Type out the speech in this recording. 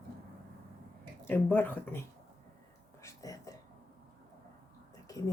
Як бархатний паштет. Такий.